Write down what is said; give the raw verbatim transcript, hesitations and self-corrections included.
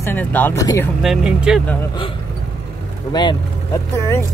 Սեն էս դալբայովներն ինչ են անում։ Ռուբեն,